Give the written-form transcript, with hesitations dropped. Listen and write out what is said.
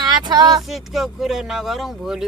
छ। शीतको कुरो नगरौँ भोलि।